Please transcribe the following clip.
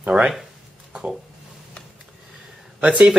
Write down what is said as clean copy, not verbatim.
All right, cool. Let's see if